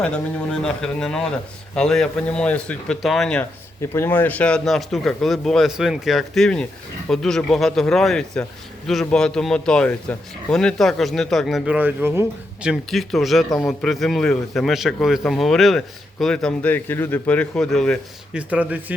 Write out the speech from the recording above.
Да мені воно і нахер не треба. Але я розумію суть питання і розумію, ще одна штука, коли буває свинки активні, от дуже багато граються, дуже багато мотаються. Вони також не так набирають вагу, чим ті, хто вже там от приземлилися. Ми ще колись там говорили, коли там деякі люди переходили із традиційного.